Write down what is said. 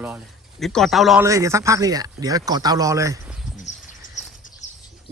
รอเลย เดี๋ยวก่อเตารอเลยเดี๋ยวสักพักนี่เนี่ยเดี๋ยวก่อเตารอเลย